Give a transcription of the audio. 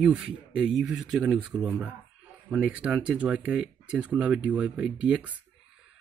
UV, এই UV সূত্র এখানে ইউজ করবো আমরা, মানে এক্সটা আনচেঞ্জ, ওয়াইকে চেঞ্জ করলে হবে dy by dx.